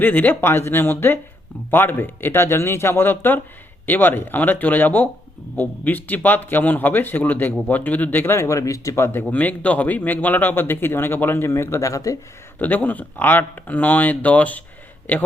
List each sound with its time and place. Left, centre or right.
0.0 s speech: left
9.3 s speech: left
12.5 s speech: left